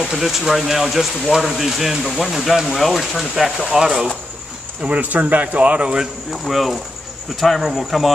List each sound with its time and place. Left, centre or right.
0.0 s speech: centre
3.7 s speech: centre
4.8 s speech: right
6.3 s speech: centre